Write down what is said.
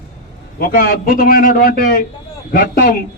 ఒక అద్భుతమైనటువంటి ఘట్టం.